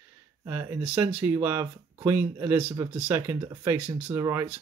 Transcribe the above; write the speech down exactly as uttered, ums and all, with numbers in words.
Uh, in the centre you have Queen Elizabeth the Second facing to the right.